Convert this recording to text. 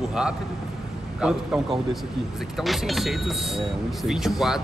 Rápido. Quanto que tá um carro desse aqui? Esse aqui tá 1.600, 24.